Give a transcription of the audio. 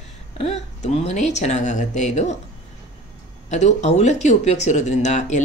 ತುಂಬಾ ಚೆನ್ನಾಗಾಗತ್ತೆ ಇದು. ಅದು ಅವಲಕ್ಕಿ ಉಪಯೋಗಿಸಿರೋದ್ರಿಂದ.